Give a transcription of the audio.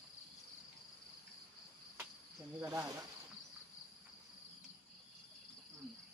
แค่นี้ก็ได้แล้ว